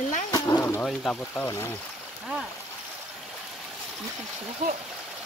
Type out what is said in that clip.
Nó ta bắt tao này.